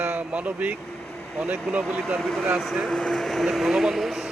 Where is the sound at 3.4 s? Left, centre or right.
Centre.